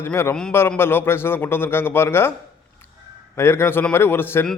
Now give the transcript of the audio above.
ரொம்ப ரொம்ப லோ ப்ரைஸில் தான் கொண்டு வந்திருக்காங்க பாருங்கள். நான் ஏற்கனவே சொன்ன மாதிரி ஒரு சென்ட்.